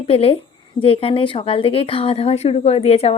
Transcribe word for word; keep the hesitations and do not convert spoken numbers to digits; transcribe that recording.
পেলে যে এখানে সকাল থেকেই খাওয়া দাওয়া শুরু করে দিয়েছে। আমার।